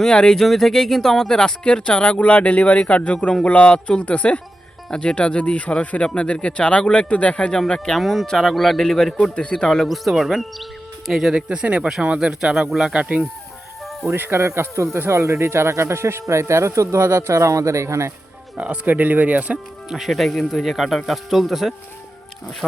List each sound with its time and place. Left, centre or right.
0.0 s a man's voice: centre
7.9 s speech: centre
9.6 s speech: centre
11.3 s speech: centre
12.9 s speech: right
14.0 s speech: right
18.5 s speech: right
19.9 s speech: centre